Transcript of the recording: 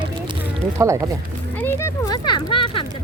นี่เท่าไหร่ครับเนี่ย อันนี้จะถุงละ35ค่ะจะ